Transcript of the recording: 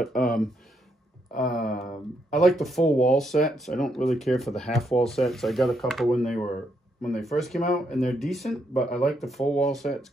I like the full wall sets. I don't really care for the half wall sets. I got a couple when they first came out, and they're decent, but I like the full wall sets.